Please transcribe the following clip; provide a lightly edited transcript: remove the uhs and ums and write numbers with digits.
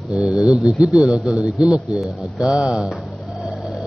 Desde un principio nosotros le dijimos que acá.